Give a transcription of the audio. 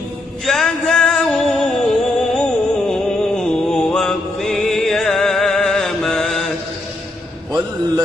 سجدا وقياما.